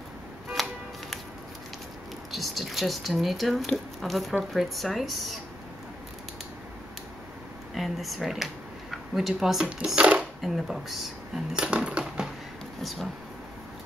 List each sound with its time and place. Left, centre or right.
0.6 s music: centre
2.3 s speech: centre
7.7 s speech: centre
9.9 s dishes: centre
10.4 s speech: centre
11.5 s coin: centre
12.8 s speech: centre